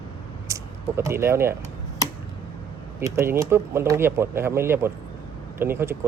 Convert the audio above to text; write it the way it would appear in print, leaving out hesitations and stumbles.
ปกติแล้วเนี่ย ปิดไปอย่างนี้ปุ๊บมันต้องเรียบหมดนะครับ ไม่เรียบหมด ตัวนี้เขาจะกด